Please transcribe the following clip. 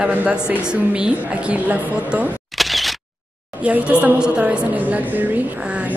La banda Seisumi, aquí la foto. Y ahorita estamos otra vez en el Blackberry a